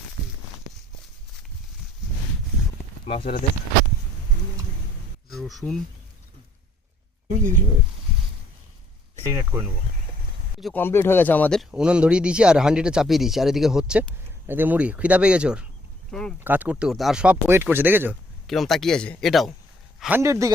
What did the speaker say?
মাংসটা দে। রসুন ম্যারিনেট করে নেবো। কিছু কমপ্লিট হয়ে গেছে আমাদের, উনুন ধরিয়ে দিয়েছি আর হান্ডিটা চাপিয়ে দিয়েছি। আর এদিকে হচ্ছে, এদিকে মুড়ি, খিদা পেয়ে গেছে ওর কাজ করতে করতে। আর সব ওয়েট করছে, দেখেছো কিরম তাকিয়ে আছে। এটাও 100 দিকে।